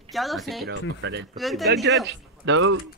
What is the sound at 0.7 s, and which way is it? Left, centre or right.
Speech, right.